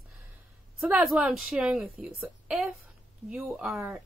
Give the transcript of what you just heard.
So that's what I'm sharing with you. So if you are